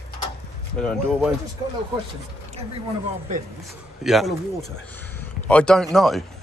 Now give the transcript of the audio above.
Doorway. I just got a little question. Every one of our bins full of water. I don't know.